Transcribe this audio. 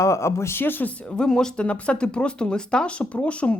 Або ще щось, ви можете написати просто листа, що прошу.